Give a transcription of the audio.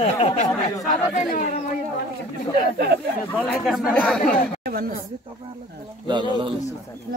ल ल ल।